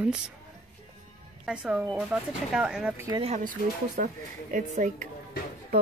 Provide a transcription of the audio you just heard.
So we're about to check out, and up here they have this really cool stuff. It's like.